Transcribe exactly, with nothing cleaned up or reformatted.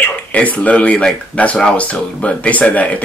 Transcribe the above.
It's literally like, that's what I was told. But they said that if